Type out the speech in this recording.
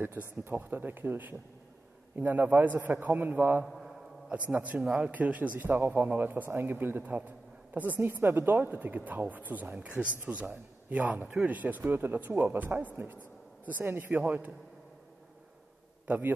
Ältesten Tochter der Kirche, in einer Weise verkommen war, als Nationalkirche sich darauf auch noch etwas eingebildet hat, dass es nichts mehr bedeutete, getauft zu sein, Christ zu sein. Ja, natürlich, das gehörte dazu, aber es heißt nichts. Es ist ähnlich wie heute. Da wir